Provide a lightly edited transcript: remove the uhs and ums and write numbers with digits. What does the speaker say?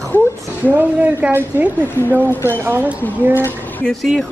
Goed, zo leuk uit dit, met die loper en alles, die jurk. Hier zie je.